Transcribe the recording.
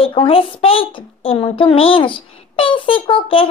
Com respeito e muito menos pensei qualquer.